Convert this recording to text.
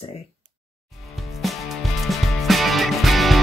Day.